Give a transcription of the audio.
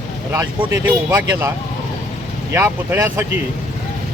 राजकोट येथे उभा केला. या पुतळ्यासाठी.